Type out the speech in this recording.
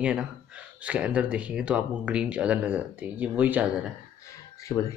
है ना, उसके अंदर देखेंगे तो आपको ग्रीन चादर नज़र आती है। ये वही चादर है। इसके बाद।